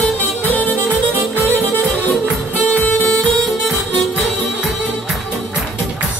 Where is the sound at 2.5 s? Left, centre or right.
Left.